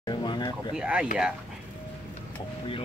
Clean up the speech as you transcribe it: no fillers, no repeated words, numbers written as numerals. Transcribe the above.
Mana? Kopi aya. Kopi.